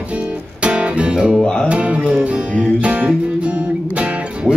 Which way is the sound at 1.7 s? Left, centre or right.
Right.